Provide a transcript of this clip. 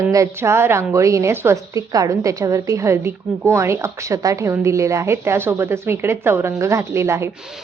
रंगाच्या रांगोळीने स्वस्तिक काढून त्याच्यावरती हळदी कुंकू आणि अक्षता ठेवून दिलेल्या आहेत. त्यासोबतच मी इकडे चौरंग घातलेला आहे.